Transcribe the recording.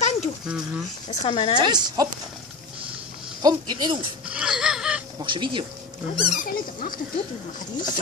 Das kann man auch. Zeus, hopp! Komm, gib nicht auf! Machst du ein Video? Mach das du, mach.